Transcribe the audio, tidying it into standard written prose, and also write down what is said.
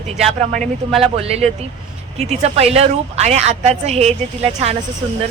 ज्याप्रमाणे मी तुम्हाला बोललेली होती की तिचं पहिलं रूप आणि आताचं हे जे तिला छान असं सुंदर.